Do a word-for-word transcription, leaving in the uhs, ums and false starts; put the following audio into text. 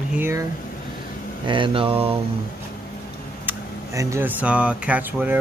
Here and um and just uh, catch whatever.